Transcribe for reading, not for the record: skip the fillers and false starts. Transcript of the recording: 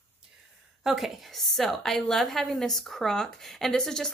Okay, so I love having this crock, and this is just